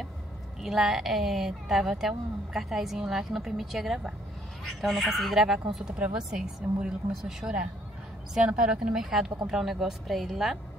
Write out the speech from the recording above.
E lá tava até um cartazinho lá que não permitia gravar. Então eu não consegui gravar a consulta pra vocês. E o Murilo começou a chorar. O Luciano parou aqui no mercado pra comprar um negócio pra ele lá.